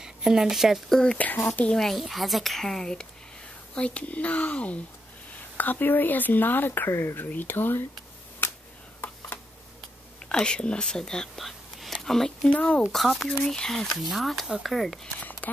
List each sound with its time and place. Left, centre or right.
0.0 s speech: centre
0.8 s speech: centre
1.1 s speech: left
1.7 s speech: centre
3.7 s speech: centre; by 6.9 s left
6.9 s speech: left
7.2 s speech: left
9.0 s a sound: left
10.4 s speech: centre
11.3 s whispering: centre
12.4 s speech: centre
12.8 s speech: centre
15.4 s speech: left